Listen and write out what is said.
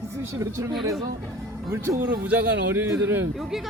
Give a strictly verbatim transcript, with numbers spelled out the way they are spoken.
수시로 출몰해서 물총으로 무장한 어린이들을 여기가.